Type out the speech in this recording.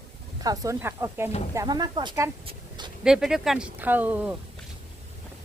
เข้าสวนผักออร์แกนิกจ้ะมามากอดกัน เดินไปด้วยกันสิเธอ